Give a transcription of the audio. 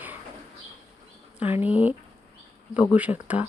आणि बघू शकता.